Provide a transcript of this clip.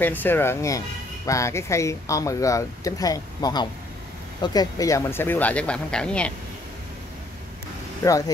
CR 1000 và cái khay OMG chấm than màu hồng. Ok, bây giờ mình sẽ build lại cho các bạn tham khảo nha. Rồi thì.